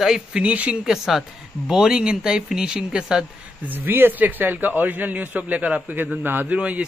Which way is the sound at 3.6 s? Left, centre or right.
Right.